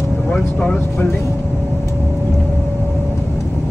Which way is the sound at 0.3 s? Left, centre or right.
Centre.